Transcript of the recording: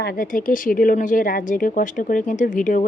আগে থেকে শিডিউল অনুযায়ী রাত জেগে কষ্ট করে কিন্তু ভিডিও।